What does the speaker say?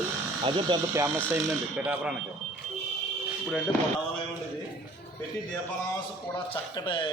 అదే పెద్ద ఫేమస్ అయిందండి పిఠాపురానికి. ఇప్పుడంటే దేవాలయం ఉండేది. ప్రతి దీపాలమాస కూడా చక్కటి.